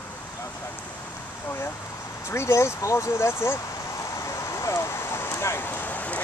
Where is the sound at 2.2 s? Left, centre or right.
Left.